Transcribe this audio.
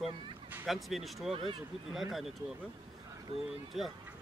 Ganz wenig Tore, so gut wie gar keine Tore. Und ja.